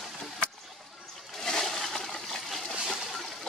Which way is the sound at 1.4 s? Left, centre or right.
Centre.